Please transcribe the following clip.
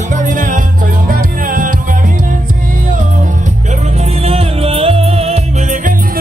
Un gavilán, soy un gavilán, un gavilancillo, que rompe el alba y me deja.